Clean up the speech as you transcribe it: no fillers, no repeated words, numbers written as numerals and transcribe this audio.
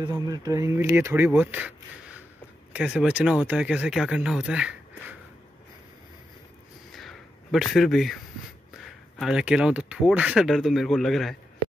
तो हमने ट्रेनिंग भी ली है थोड़ी बहुत, कैसे बचना होता है, कैसे क्या करना होता है, बट फिर भी आज अकेला हूँ तो थोड़ा सा डर तो मेरे को लग रहा है।